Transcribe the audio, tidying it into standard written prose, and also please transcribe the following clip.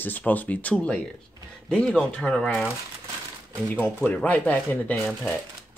It's supposed to be 2 layers. Then you're going to turn around and you're going to put it right back in the damn pack.